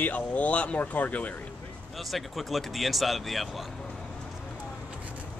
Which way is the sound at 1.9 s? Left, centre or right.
Centre.